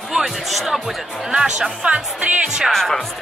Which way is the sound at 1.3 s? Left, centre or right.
Centre.